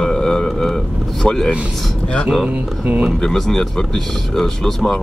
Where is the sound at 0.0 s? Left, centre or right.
Centre.